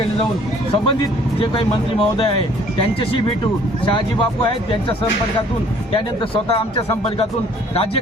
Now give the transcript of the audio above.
जाऊन संबंधित जे काही मंत्री महोदय आहे त्यांच्याशी भेटू. शहाजी बापू आहेत त्यांच्या संपर्कातून, त्यानंतर स्वतः आमच्या संपर्कातून राज्य.